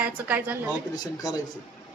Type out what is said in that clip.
काय झालं? ऑपरेशन करायचं.